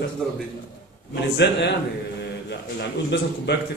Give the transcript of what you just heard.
تضرب ليه؟ من الزنقة يعني. العنقود مثلا compact.